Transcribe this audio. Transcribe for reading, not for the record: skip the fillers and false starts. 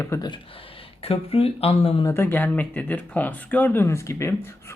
Yapıdır. Köprü anlamına da gelmektedir pons. Gördüğünüz gibi.